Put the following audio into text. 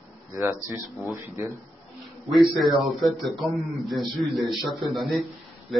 Des astuces pour vos fidèles? Oui, c'est en fait comme bien sûr chaque fin d'année, les